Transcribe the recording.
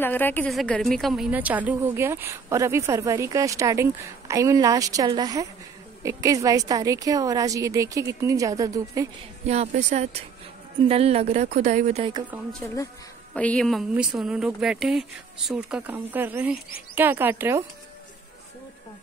लग रहा है कि जैसे गर्मी का महीना चालू हो गया है और अभी फरवरी का starting I mean last चल रहा है, 21-22 तारीख है। और आज ये देखिए कितनी ज़्यादा धूप है। यहाँ पे शायद नल लग रहा है, खुदाई वुदाई का काम चल रहा है। और ये मम्मी सोनू लोग बैठे हैं, सूट का काम कर रहे हैं। क्या काट रहे हो?